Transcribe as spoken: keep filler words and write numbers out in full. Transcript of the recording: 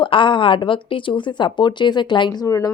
ఆ హార్డ్ వర్క్ని చూసి సపోర్ట్ చేసే క్లయింట్స్ ఉండడం.